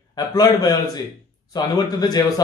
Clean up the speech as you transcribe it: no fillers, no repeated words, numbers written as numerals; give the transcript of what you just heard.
Applied biology, so అనువర్తిత జీవశాస్త్రం.